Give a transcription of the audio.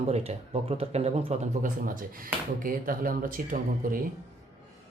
এটা বক্রতার কেন্দ্র এবং প্রধান ফোকাসের মাঝে। ওকে, তাহলে আমরা চিত্র অঙ্কন করি।